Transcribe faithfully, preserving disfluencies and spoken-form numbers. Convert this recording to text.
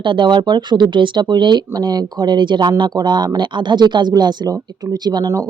দেওয়ার পর শুধু ড্রেসটা পরেই মানে ঘরের এই যে রান্না করা, মানে আধা যে কাজগুলো আসলো, একটু লুচি বানানো।